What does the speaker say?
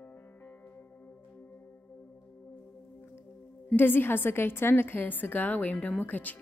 እንደዚህ አዘጋጅተን ከስጋ ወይም ደግሞ ከ chicken።